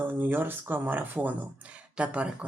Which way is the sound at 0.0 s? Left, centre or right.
Right.